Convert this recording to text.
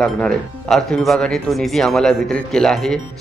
लागणार आहेत. अर्थ विभागाने तो निधी आम्हाला वितरित केला आहे.